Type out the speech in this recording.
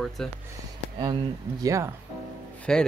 En ja, verder.